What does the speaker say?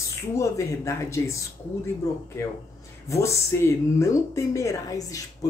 Sua verdade é escudo e broquel. Você não temerás espanto.